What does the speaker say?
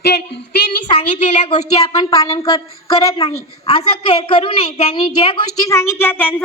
त्यांनी सांगितलेल्या गोष्टी आपण पालन करत नाही. असं करू नये. त्यांनी ज्या गोष्टी सांगितल्या त्यांचं.